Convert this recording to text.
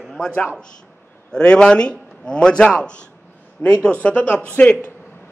મજા આવશે, રહેવાની મજા આવશે. નહીં તો સતત અપસેટ.